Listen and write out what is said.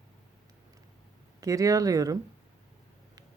Geri alıyorum.